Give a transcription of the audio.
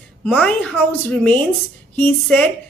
My house remains, he said.